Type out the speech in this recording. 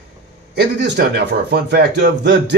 And it is time now for our fun fact of the